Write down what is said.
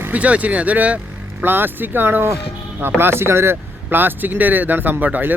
ഒപ്പിച്ചാ വെച്ചിരിക്കുന്നത്. ഇതൊരു പ്ലാസ്റ്റിക് ആണോ? ആ, പ്ലാസ്റ്റിക്കാണ്. ഒരു പ്ലാസ്റ്റിക്കിന്റെ ഒരു ഇതാണ് സംഭവം കേട്ടോ. അതിൽ.